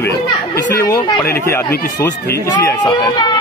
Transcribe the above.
इसलिए वो पढ़े लिखे आदमी की सोच थी, इसलिए ऐसा है।